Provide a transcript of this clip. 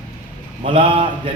मला.